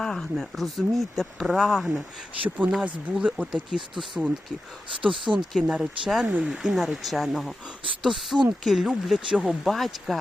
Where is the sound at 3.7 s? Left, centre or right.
Centre.